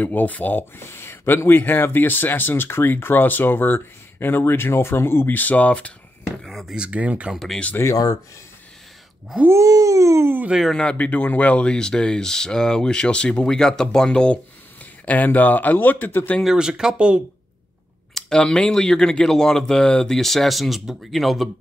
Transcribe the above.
It will fall. But we have the Assassin's Creed crossover, an original from Ubisoft. These game companies, they are, woo, they are not be doing well these days. We shall see. But we got the bundle, and I looked at the thing. There was a couple. Mainly, you're going to get a lot of the Assassins, you know, the